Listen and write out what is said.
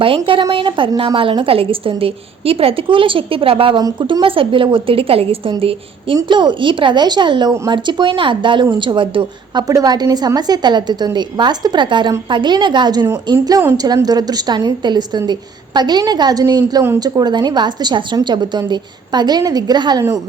భయంకరమైన పరిణామాలను కలిగిస్తుంది. ఈ ప్రతికూల శక్తి ప్రభావం కుటుంబ సభ్యుల ఒత్తిడి కలిగిస్తుంది. ఇంట్లో ఈ ప్రదేశాల్లో మర్చిపోయిన అద్దాలు ఉంచవద్దు. అప్పుడు వాటిని సమస్య తలెత్తుతుంది. వాస్తు ప్రకారం పగిలిన గాజును ఇంట్లో ఉంచడం దురదృష్టాన్ని తెలుస్తుంది. పగిలిన గాజును ఇంట్లో ఉంచకూడదని వాస్తుశాస్త్రం చెబుతుంది. పగిలిన విగ్రహాలను.